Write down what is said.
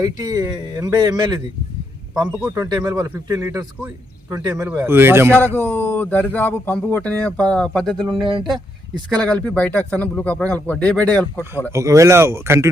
80 ml ఇది పంపుకు 20 ml పోవాలి, 15 లీటర్స్కు 20 ml పోయాలి. వర్షాలకు దరిదాపు పంపు కొట్టని పద్ధతులు ఉన్నాయంటే ఇసుకలు కలిపి బయట అన్న బ్లూ కాపర్ కలుపుకోవాలి, day by day కలుపుకోవాలి. ఒకవేళ కంటిన్యూ.